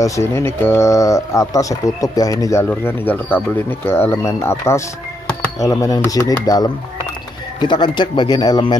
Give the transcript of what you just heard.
Sini nih ke atas saya tutup ya, ini jalurnya nih, jalur kabel ini ke elemen atas, elemen yang di sini di dalam. Kita akan cek bagian elemen.